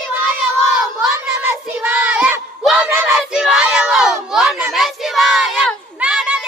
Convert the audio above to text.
சிவாய ஓம் ஓம் நம சிவாய, ஓம் நம சிவாய ஓம் ஓம் நம சிவாய.